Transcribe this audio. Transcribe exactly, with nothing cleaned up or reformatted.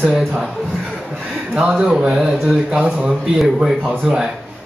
乐团，然后就我们就是刚从毕业舞会跑出来。